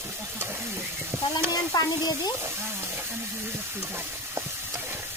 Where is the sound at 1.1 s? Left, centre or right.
Right.